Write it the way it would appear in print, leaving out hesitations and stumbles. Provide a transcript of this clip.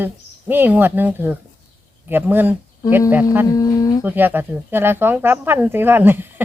มีงวดหนึ่งถือเกือบหมื่น 7-8 พัน สุเทียก็ถือเทียละ2-3 พัน 4,000